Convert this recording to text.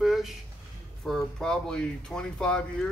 Fish for probably 25 years.